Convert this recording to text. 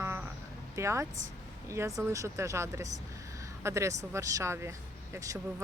5. Я залишу теж адресу в Варшаві, якщо ви в